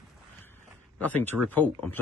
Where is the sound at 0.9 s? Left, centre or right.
Centre.